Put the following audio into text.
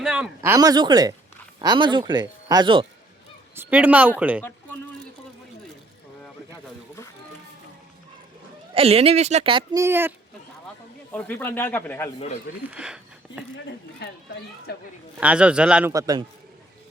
આમ જ ઉખડે, આમ જ ઉખડે. હા જો, સ્પીડમાં ઉખડે. એ લેની વિસલા કાપ નહીં યાર. ઓલો પીપળાની ડાળ કાપીને ખાલી નડે કરી. આ જો જલાનું પતંગ.